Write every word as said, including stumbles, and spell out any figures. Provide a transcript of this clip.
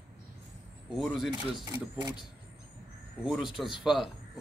Uhuru's interest in the port, Uhuru's transfer.